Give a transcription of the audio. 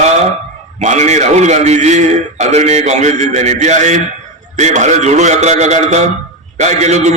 माननीय राहुल गांधीजी आदरणीय काँग्रेसचे नेते आहेत, ते भारत जोडो यात्रा का काढतात? काय केलं तुम्ही?